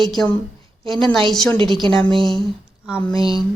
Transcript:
എന്നെ നയിച്ചുകൊണ്ടിരിക്കണമേ. ആമേൻ.